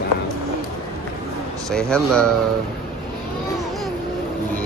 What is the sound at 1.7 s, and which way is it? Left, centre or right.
Speech, centre.